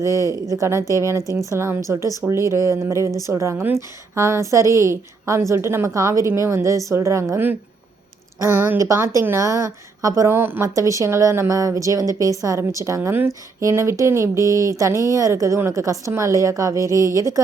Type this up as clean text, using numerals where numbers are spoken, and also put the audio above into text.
இதுக்கான தேவையான திங்ஸ் எல்லாம் அப்படின்னு சொல்லிட்டு சொல்லிடு, அந்த மாதிரி வந்து சொல்கிறாங்க. சரி அப்படின்னு சொல்லிட்டு நம்ம காவேரியுமே வந்து சொல்கிறாங்க. இங்கே பார்த்தீங்கன்னா அப்புறம் மற்ற விஷயங்களை நம்ம விஜய் வந்து பேச ஆரம்பிச்சிட்டாங்க. என்னை விட்டு நீ இப்படி தனியாக இருக்கிறது உனக்கு கஷ்டமாக இல்லையா காவேரி? எதுக்கு?